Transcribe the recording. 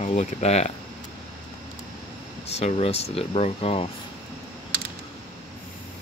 Oh, look at that. It's so rusted it broke off.